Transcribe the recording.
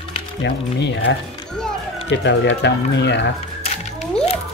Yang mie ya. Iya. Kita lihat yang mie ya. Mie.